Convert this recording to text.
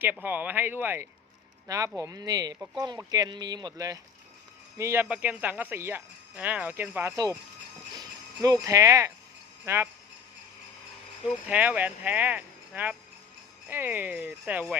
ก็บห่อมาให้ด้วย นะครับผมนี่ประก้งประเก็นมีหมดเลย มียันประเก็นสังกะสีอ่ะประเก็นฝาสูบ ลูกแท้ นะครับ ลูกแท้แหวนแท้นะครับ เอ๊แต่แหว